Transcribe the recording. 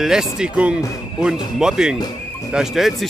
Belästigung und Mobbing. Da stellt sich